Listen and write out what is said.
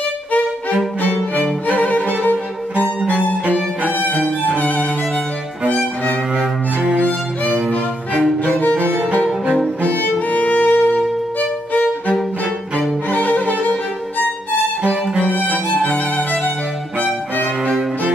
(no speech)